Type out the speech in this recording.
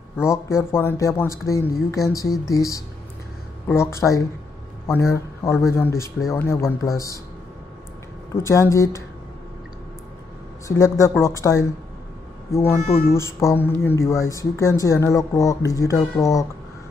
Lock your phone and tap on screen. You can see this clock style on your always on display on your OnePlus. To change it, select the clock style you want to use from your device. You can see analog clock, digital clock.